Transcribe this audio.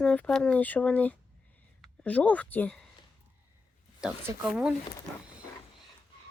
Не впевнений, що вони жовті. Так, це кавун.